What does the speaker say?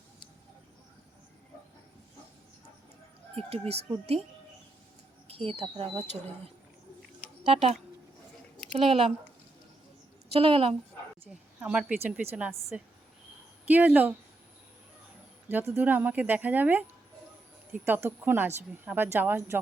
একটু বিস্কুট দিই, খেয়ে তারপর আবার চলে যায়। টাটা, চলে গেলাম, চলে গেলাম। যে আমার পেছন পেছন আসছে। কি হলো? যত দূর আমাকে দেখা যাবে ঠিক ততক্ষণ আসবে, আবার যাওয়া।